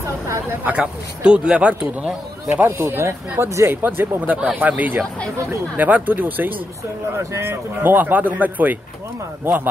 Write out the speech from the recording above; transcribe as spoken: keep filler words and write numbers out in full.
Acab... Tudo, levaram tudo, né? Levaram tudo, né? Pode dizer aí, pode dizer para mandar para a mídia. Levaram tudo de vocês? Tudo, celular da gente. Mão armada, como é que foi? Mão armada. Mão armada.